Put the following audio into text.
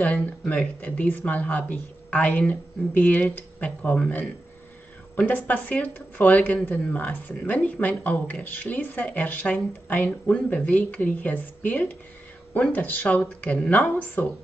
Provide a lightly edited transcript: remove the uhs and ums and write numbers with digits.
Möchte. Diesmal habe ich ein Bild bekommen. Und das passiert folgendermaßen. Wenn ich mein Auge schließe, erscheint ein unbewegliches Bild und das schaut genauso.